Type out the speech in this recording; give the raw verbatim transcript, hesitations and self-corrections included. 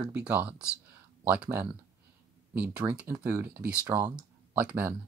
To be gods, like men, need drink and food to be strong, like men.